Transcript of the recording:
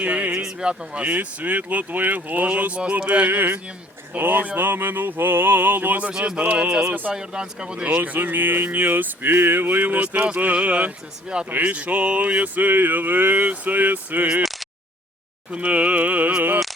Святом вас. І світло Твоє, Божого благословення Господи, всім, здоров'я. Щоб були всі ознаменувалось на здорові, ця нас. свята йорданська водичка. Розуміння співуємо Христос Тебе. хрещається, святом всіх. Прийшов єси, явився єси. Не.